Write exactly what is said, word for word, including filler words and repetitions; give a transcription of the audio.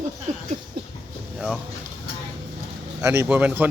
เอาอันนี้บ่เป็นคน